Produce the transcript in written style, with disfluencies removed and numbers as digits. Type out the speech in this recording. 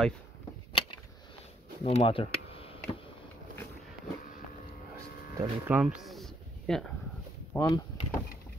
No matter. Steering clamps, yeah, one.